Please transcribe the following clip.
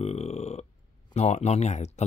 นอนหงายต